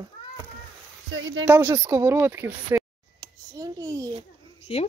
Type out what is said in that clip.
Все, ідемо. Там же сковородки, все. Всім привіт. Всім.